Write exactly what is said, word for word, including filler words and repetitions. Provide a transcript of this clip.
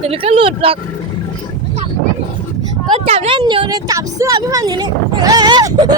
เดี๋ยวก็หลุดหรอก ก็จับเล่นอยู่เนี่ยจับเสื้อพี่พันอยู่นี่เออ